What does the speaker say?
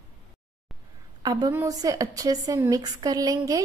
अब हम उसे अच्छे से मिक्स कर लेंगे।